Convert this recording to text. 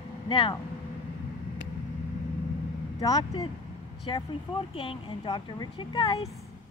Now, Dr. Jeffrey Fortgang and Dr. Richard Geis.